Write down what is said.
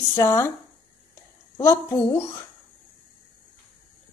Лопух.